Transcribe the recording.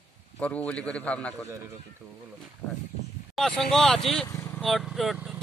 କରିବୁ ବୋଲିକରି ଭାବନା କରୁଛୁ। ସଂଘ ଆଜି।